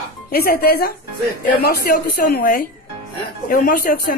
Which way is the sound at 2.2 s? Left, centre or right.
Left.